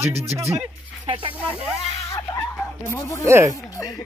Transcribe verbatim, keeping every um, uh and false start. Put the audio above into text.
ए।